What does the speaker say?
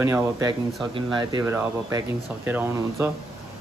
पनि अब प्याकिङ सकिन लाग्यो, त्यही भएर अब प्याकिङ सकेर आउनुहुन्छ।